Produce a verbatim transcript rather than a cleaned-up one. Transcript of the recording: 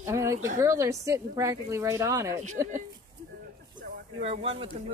I mean, like the girls are sitting practically right on it. You are one with the